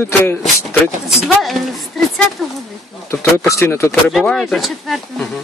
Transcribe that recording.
З 30 липня. Тобто ви постійно тут перебуваєте? Вже майже четверту.